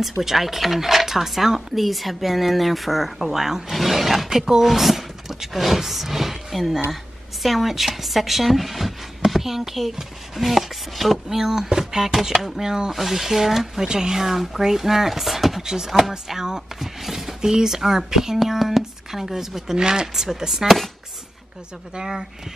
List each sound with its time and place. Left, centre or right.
0.2 s speech: centre
12.2 s speech: centre
12.9 s speech: centre
21.9 s speech: centre